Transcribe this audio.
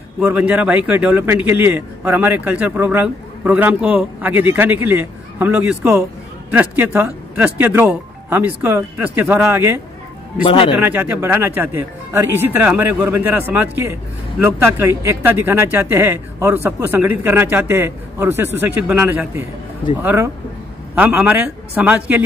गोर बंजारा भाई के डेवलपमेंट के लिए और हमारे कल्चर प्रोग्राम को आगे दिखाने के लिए हम लोग इसको ट्रस्ट के थ्रू हम इसको ट्रस्ट के द्वारा आगे डिस्प्ले करना चाहते हैं, बढ़ाना चाहते हैं। और इसी तरह हमारे गोर बंजारा समाज के लोकता की एकता दिखाना चाहते हैं और सबको संगठित करना चाहते हैं और उसे सुशिक्षित बनाना चाहते हैं। और हम हमारे समाज के लिए।